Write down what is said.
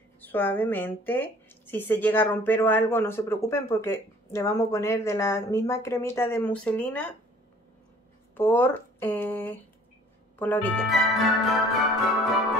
Suavemente. Si se llega a romper o algo, no se preocupen porque le vamos a poner de la misma cremita de muselina por la orilla.